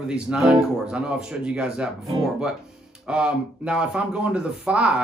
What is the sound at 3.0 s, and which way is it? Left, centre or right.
Speech, centre.